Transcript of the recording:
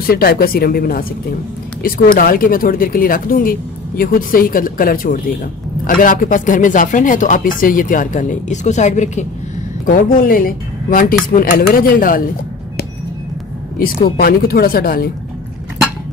दूसरे टाइप का सीरम भी बना सकते हैं। इसको डाल के मैं थोड़ी देर के लिए रख दूंगी, ये खुद से ही कलर छोड़ देगा। अगर आपके पास घर में ज़ाफ़रान है तो आप इससे ये तैयार कर लें। इसको साइड में रखें, एक और बोल ले लें, 1 teaspoon aloe vera gel डाल लें, इसको पानी को थोड़ा सा डालें।